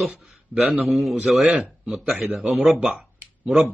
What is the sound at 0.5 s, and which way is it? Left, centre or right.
Speech, right.